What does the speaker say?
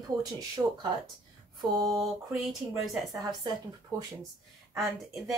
Important shortcut for creating rosettes that have certain proportions, and